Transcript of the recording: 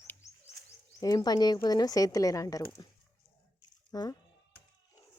ఏం పని చేయకపోతేనేమో చేత్తలేరు అంటారు.